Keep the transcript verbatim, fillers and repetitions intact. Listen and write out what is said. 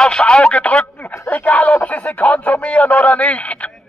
Aufs Auge drücken, egal ob sie sie konsumieren oder nicht.